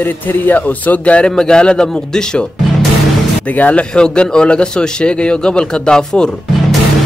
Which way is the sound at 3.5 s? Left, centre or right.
Left.